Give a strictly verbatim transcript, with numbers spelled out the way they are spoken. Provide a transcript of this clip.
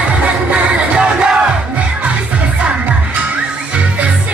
내 머릿속에.